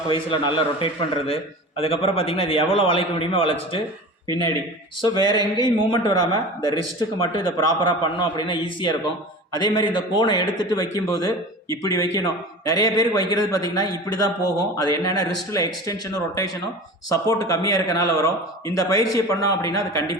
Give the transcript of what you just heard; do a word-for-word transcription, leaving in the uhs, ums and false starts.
வயசில் நல்லா ரொட்டேட் பண்ணுறது. அதுக்கப்புறம் பார்த்தீங்கன்னா இது எவ்வளோ வளைக்க முடியுமோ வளைச்சிட்டு பின்னாடி. ஸோ வேற எங்கேயும் மூவ்மெண்ட் வராமல் இந்த ரிஸ்ட்டுக்கு மட்டும் இதை ப்ராப்பராக பண்ணோம் அப்படின்னா ஈஸியாக இருக்கும். அதே மாதிரி இந்த கோனை எடுத்துட்டு வைக்கும்போது இப்படி வைக்கணும். நிறைய பேருக்கு வைக்கிறது பார்த்தீங்கன்னா இப்படி தான் போகும். அது என்னென்னா ரிஸ்ட்டில் எக்ஸ்டென்ஷனும் ரொட்டேஷனும் சப்போர்ட் கம்மியாக இருக்கனால வரும். இந்த பயிற்சியை பண்ணோம் அப்படின்னா அது கண்டிப்பாக.